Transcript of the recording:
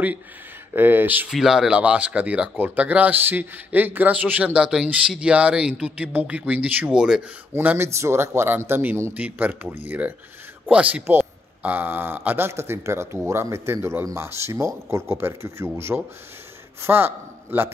Sfilare la vasca di raccolta grassi e il grasso si è andato a insidiare in tutti i buchi, quindi ci vuole una mezz'ora, 40 minuti per pulire. Qua si può ad alta temperatura, mettendolo al massimo col coperchio chiuso, fa la